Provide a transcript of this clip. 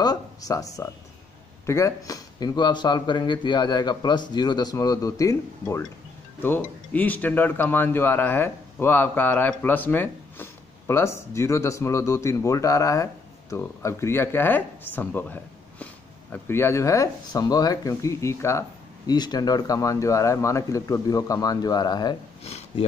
77। ठीक है, इनको आप सॉल्व करेंगे तो यह आ जाएगा प्लस 0.23 वोल्ट। तो ई स्टैंडर्ड का मान जो आ रहा है वह आपका आ रहा है प्लस में, प्लस 0.23 वोल्ट आ रहा है। तो अभिक्रिया क्या है, संभव है। अभिक्रिया जो है संभव है, क्योंकि ई स्टैंडर्ड का मान जो आ रहा है, मानक इलेक्ट्रोड विभव का मान जो आ रहा है यह।